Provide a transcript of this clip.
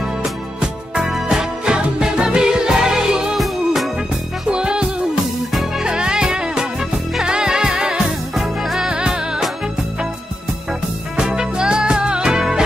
Back down memory lane. Whoa, whoa, ah, ah, ah, oh.